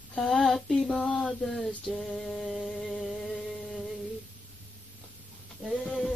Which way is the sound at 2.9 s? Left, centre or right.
Centre.